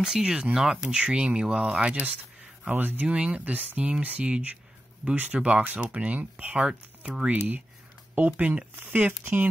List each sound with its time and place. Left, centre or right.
0.0 s speech: centre
2.7 s speech: right; by 7.1 s centre
7.2 s speech: right